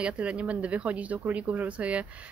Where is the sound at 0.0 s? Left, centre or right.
Centre.